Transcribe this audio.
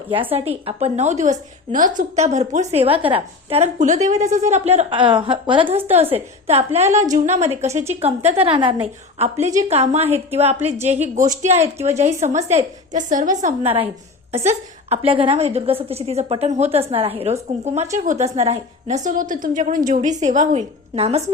यासाठी आपण 9 दिवस न चुकता भरपूर सेवा करा, कारण कुलदेवतेचा जर आपल्या वरदहस्त असेल तर आपल्याला जीवनामध्ये कशाची कमतरता राहणार नाही. आपले जे कामं आहेत किंवा आपले जेही गोष्टी आहेत किंवा ज्याही समस्या आहेत त्या सर्व संपणार आहे. असंच आपल्या घरामध्ये दुर्गा सप्तशतीचं पठण होत असणार आहे, रोज कुंकुमार्चन होत असणार आहे. नसेल होत तर तुमच्याकडून जेवढी सेवा होईल नामस्मरण.